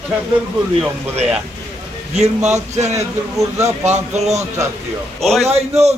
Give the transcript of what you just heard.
Çadır kuruyorum buraya. 26 senedir burada pantolon satıyor. Olay ne oldu?